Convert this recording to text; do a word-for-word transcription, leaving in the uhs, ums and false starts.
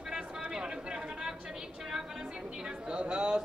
స్వామి అనుగ్రహ కటాక్ష వీక్షణ ఫల సిద్ధిరస్తు.